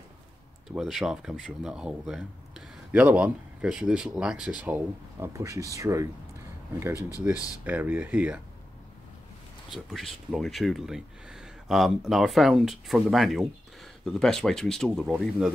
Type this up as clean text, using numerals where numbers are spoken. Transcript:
to where the shaft comes through on that hole there. The other one goes through this little access hole and pushes through and goes into this area here. So it pushes longitudinally. Now I found from the manual that the best way to install the rod, even though